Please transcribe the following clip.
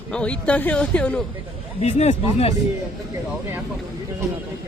ಹೋಯ್ತಾನೆ ಅವನು. Business business.